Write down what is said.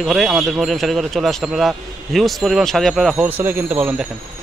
ঘরে, আমাদের মরিয়ম শাড়ি ঘরে চলে আসলে আপনারা হিউজ পরিমাণ শাড়ি আপনারা হোলসেলে কিনতে পারবেন। দেখেন।